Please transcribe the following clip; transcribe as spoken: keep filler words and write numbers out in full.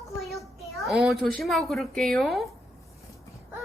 걸릴게요. 어, 조심하고 그럴게요.